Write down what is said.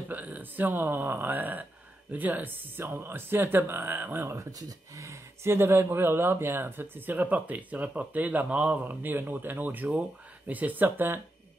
Si on, je veux dire, si elle devait mourir là, bien, en fait, c'est reporté. C'est reporté, la mort va revenir un autre jour, mais c'est certain.